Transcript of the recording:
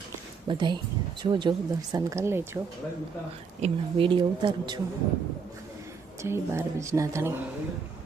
બધાય જોજો, દર્શન કરી લેજો. એમનો વિડીયો ઉતારું છું. જય બાર બીજના ધણી.